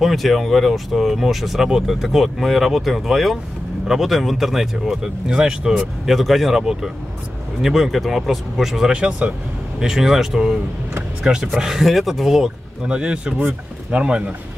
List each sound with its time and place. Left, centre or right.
0.0 s speech: centre
5.8 s speech: centre
8.9 s speech: right
9.8 s speech: centre
12.8 s speech: centre